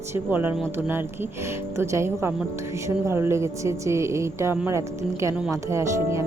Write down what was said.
বলার মতো না আর কি। তো যাই হোক, আমার তো ভীষণ ভালো লেগেছে যে এইটা আমার এতদিন কেন মাথায় আসেনি।